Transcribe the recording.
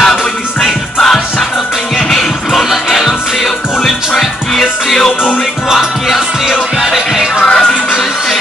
Where you stay, 5 shots up in your head. Roll a L, I'm still pulling track, yeah, still pulling guac, yeah, I still got it.